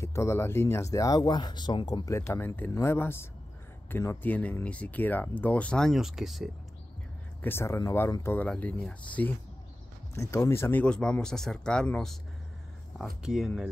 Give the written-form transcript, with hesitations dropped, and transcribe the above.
Que todas las líneas de agua son completamente nuevas, que no tienen ni siquiera 2 años que se renovaron todas las líneas, ¿sí? Entonces, mis amigos, vamos a acercarnos aquí en